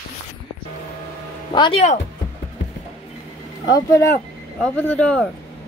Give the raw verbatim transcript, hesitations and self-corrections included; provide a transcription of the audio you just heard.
Mario! Open up! Open the door!